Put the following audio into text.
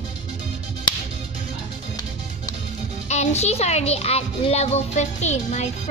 And she's already at level 15, my